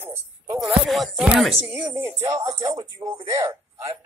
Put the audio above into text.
But when I want time, see you and me and tell, I'll tell with you over there.